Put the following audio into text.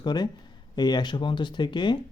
করে এই 150 থেকে।